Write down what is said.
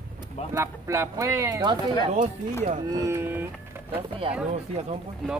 La pues. Dos sillas. Dos sillas. Dos sillas. Dos sillas son, pues. No.